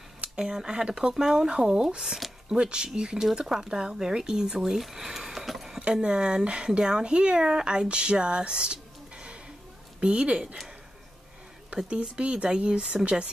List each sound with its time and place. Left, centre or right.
0.4 s speech: centre
5.9 s speech: right
11.7 s speech: right